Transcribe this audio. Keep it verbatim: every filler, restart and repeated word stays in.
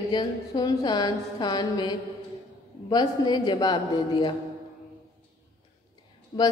निर्जन सुनसान स्थान में बस ने जवाब दे दिया। बस।